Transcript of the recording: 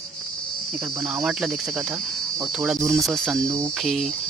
एकर बनावट ला देख सकत हा। और थोड़ा दूर में सब संदूक हे।